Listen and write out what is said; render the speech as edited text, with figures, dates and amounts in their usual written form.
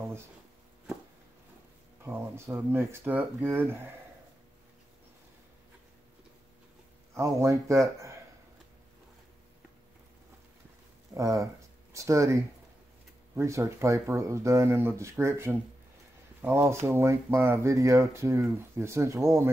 All this PollenSub mixed up good. I'll link that study research paper that was done in the description. I'll also link my video to the essential oil.